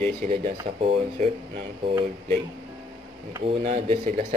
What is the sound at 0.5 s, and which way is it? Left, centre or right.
Speech, right.